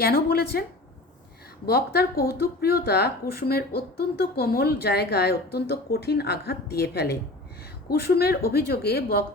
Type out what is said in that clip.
কেন বলেছেন? বক্তার কৌতুকপ্রিয়তা কুসুমের অত্যন্ত কোমল জায়গায় অত্যন্ত কঠিন আঘাত দিয়ে ফেলে। কুসুমের অভিযোগে।